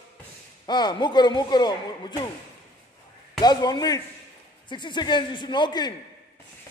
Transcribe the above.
हाँ, move करो, move करो, Muju. Last 1 minute, 60 seconds, you should knock him.